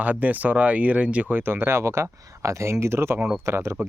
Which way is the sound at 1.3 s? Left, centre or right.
Right.